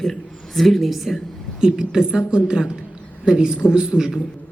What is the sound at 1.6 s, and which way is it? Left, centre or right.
A woman's voice, centre.